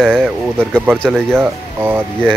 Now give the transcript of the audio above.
है, उधर गब्बर चले गया और ये।